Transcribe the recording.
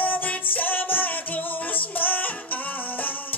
Every time I close my eyes.